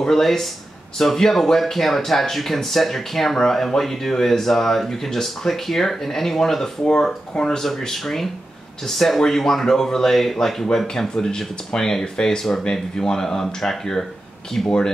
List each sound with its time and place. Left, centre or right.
0.1 s speech: centre